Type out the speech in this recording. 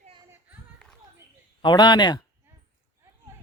അവിടെ ആനയാ.